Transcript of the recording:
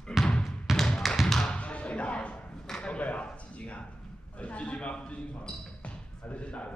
谁打？都可以啊。几斤啊？几斤啊？几斤船？还是先打。